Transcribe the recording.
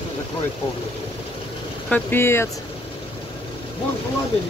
Закроет полностью. Капец. Вон пламя.